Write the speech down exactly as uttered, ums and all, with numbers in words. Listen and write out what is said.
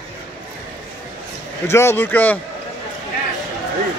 Good job, Luca.